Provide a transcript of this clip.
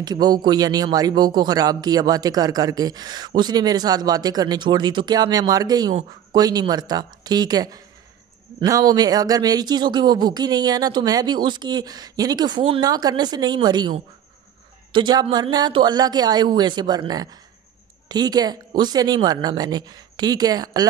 की बहू को, यानी हमारी बहू को ख़राब किया बातें कर कर के, उसने मेरे साथ बातें करने छोड़ दी, तो क्या मैं मर गई हूँ? कोई नहीं मरता, ठीक है ना। वो अगर मेरी चीज़ों की वो भूखी नहीं है ना, तो मैं भी उसकी यानी कि फ़ोन ना करने से नहीं मरी हूँ। तो जब मरना है तो अल्लाह के आए हुए से मरना है, ठीक है, उससे नहीं मरना मैंने, ठीक है। अल्लाह।